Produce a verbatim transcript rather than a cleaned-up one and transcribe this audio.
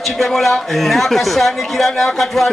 Kidomola n'akasaanikira n'akatwala.